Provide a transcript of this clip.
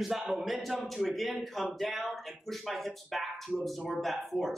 Use that momentum to again come down and push my hips back to absorb that force.